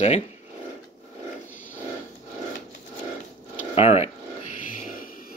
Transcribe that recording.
All right.